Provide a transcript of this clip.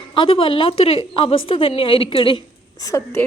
അത് വല്ലാത്തൊരു അവസ്ഥ തന്നെയായിരിക്കുമടി. സത്യം.